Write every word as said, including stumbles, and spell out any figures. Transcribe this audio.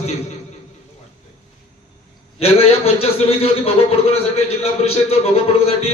असतील. यांना या पंचायत समितीवरती भगवा फडकवण्यासाठी, जिल्हा परिषदेवर भगवा फडकवण्यासाठी.